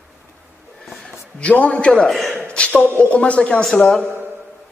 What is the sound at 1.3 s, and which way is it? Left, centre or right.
Speech, left.